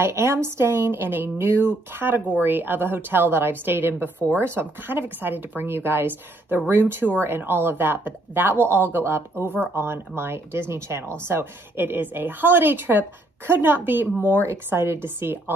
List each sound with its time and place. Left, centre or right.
0.0 s a woman's voice: right